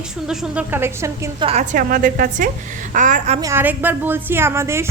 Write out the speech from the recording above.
সুন্দর সুন্দর কালেকশন কিন্তু আছে আমাদের কাছে। আর আমি আরেকবার বলছি, আমাদের।